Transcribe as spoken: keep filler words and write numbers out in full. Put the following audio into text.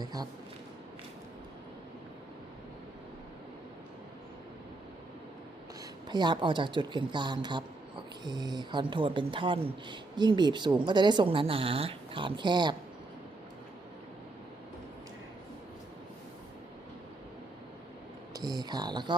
ครับ พยายามออกจากจุดกึ่งกลางครับ โอเค control เป็นท่อน ยิ่งบีบสูงก็จะได้ทรงหนาๆ ฐานแคบ โอเคค่ะ แล้วก็